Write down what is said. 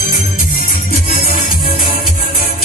(no speech)